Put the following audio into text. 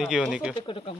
逃げよう逃げよう。襲ってくるかも。